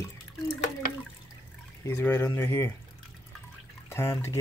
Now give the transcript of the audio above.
He's underneath. He's right under here. Time to get.